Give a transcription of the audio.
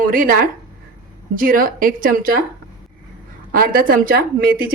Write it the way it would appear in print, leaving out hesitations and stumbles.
मोहरी डाळ, जिरं 1 चमचा, अर्धा चमचा मेथीचे.